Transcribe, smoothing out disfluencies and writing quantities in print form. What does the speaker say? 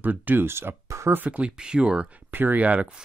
Produce a perfectly pure periodic.